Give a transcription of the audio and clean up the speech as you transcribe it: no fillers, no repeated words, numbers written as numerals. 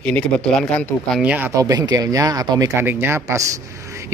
Ini kebetulan kan tukangnya atau bengkelnya atau mekaniknya pas.